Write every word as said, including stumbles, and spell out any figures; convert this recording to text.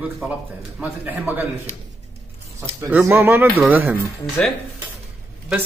يقول لك طلبته، ما الحين ما قال لنا شنو. Suspense. إيه، ما ما ندري للحين. زين. بس.